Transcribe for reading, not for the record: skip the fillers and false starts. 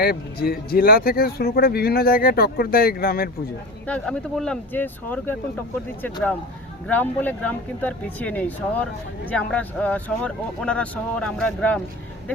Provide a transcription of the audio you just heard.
জেলা থেকে শুরু করে বিভিন্ন জায়গায় টক্কর দেয় এই গ্রামের পুজো। না, আমি তো বললাম যে শহরকে এখন টক্কর দিচ্ছে গ্রাম। গ্রাম বলে গ্রাম কিন্তু আর পিছিয়ে নেই। শহর যে আমরা শহর, ওনারা শহর, আমরা গ্রাম।